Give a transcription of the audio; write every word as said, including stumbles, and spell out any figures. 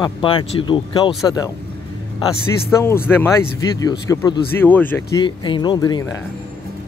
Uma parte do calçadão. Assistam os demais vídeos que eu produzi hoje aqui em Londrina.